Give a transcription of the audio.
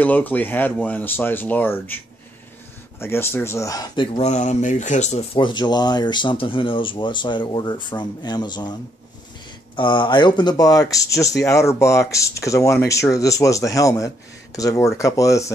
Locally had one, a size large. I guess there's a big run on them, maybe because of the 4th of July or something, who knows what, so I had to order it from Amazon. I opened the box, just the outer box, because I want to make sure this was the helmet, because I've ordered a couple other things.